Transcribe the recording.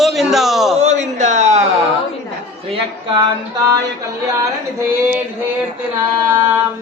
Govinda. Govinda. శ్రియకాంతాయ Kalyana నిధయే నిధయేర్తినాం.